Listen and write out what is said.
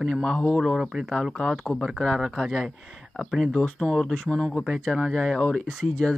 अपने माहौल और अपने ताल्लुकात को बरकरार रखा जाए, अपने दोस्तों और दुश्मनों को पहचाना जाए और इसी।